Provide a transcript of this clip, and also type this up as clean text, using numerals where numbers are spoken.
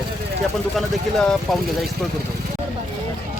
ती आपण दुकानं देखील पाहून घेऊया, एक्सप्लोर करतो.